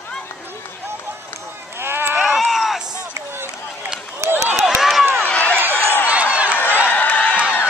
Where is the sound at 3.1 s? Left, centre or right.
Right.